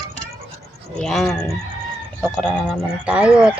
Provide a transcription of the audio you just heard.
Ayan. Okra na naman tayo.